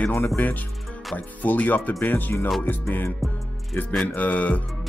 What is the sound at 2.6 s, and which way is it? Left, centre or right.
Music, left.